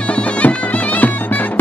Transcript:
(no speech)